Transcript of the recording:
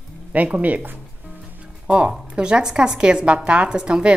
Vem comigo. Ó, eu já descasquei as batatas, estão vendo?